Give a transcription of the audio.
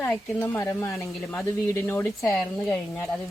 കായ്ക്കുന്ന മരമാണെങ്കിലും അത് വീടിനോട് ചേർന്ന് കഴിഞ്ഞാൽ അത്.